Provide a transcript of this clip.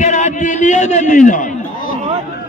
दिल्ली में मिलल।